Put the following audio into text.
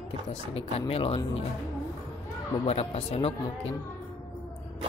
Kita sediakan melon ya, beberapa sendok mungkin.